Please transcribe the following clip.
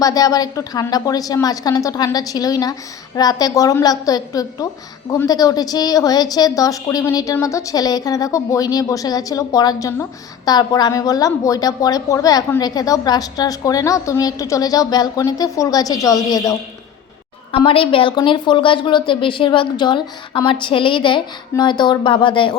বাদে আবার একটু ঠান্ডা পড়েছে, মাঝখানে তো ঠান্ডা ছিলই না, রাতে গরম লাগতো একটু একটু। ঘুম থেকে উঠেছি হয়েছে 10-20 মিনিটের মতো। ছেলে এখানে দেখো বই নিয়ে বসে গেছিলো পড়ার জন্য। তারপর আমি বললাম বইটা পরে পড়বে, এখন রেখে দাও, ব্রাশ ট্রাশ করে নাও, তুমি একটু চলে যাও ব্যালকনিতে, ফুল গাছে জল দিয়ে দাও। আমার এই ব্যালকনির ফুল গাছগুলোতে বেশিরভাগ জল আমার ছেলেই দেয়, নয়তো ওর বাবা দেয়।